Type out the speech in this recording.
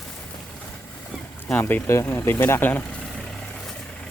ห้ามติดเลยติดไม่ได้แล้วนะ